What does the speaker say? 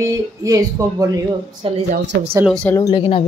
ये इसको बोल रही हूँ चले जाओ सब, चलो चलो, लेकिन अभी।